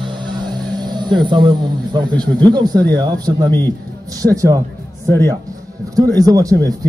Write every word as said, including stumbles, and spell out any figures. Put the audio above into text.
Tym samym zamknęliśmy drugą serię, a przed nami trzecia seria, w której zobaczymy w